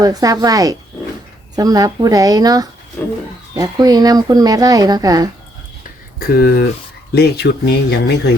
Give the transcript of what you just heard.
บิกทรัพย์ไว้ สำหรับผู้ใดเนาะ อยากคุยนำคุณแม่ไร่เนาะค่ะ คือเลขชุดนี้ยังไม่เคย